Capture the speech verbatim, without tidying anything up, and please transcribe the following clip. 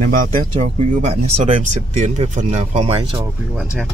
Em bao test cho quý vị các bạn nhé. Sau đây em sẽ tiến về phần khoang máy cho quý vị các bạn xem.